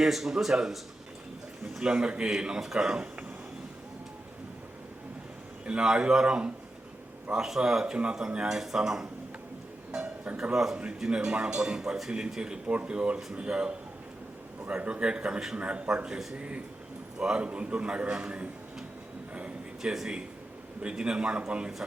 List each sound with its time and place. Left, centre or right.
0.0 s a man's voice: centre
1.9 s a man's voice: right
5.6 s a man's voice: centre
9.9 s music: right
10.5 s a man's voice: centre
14.8 s a man's voice: right
17.2 s a man's voice: right
19.3 s a sound: right
19.8 s a man's voice: centre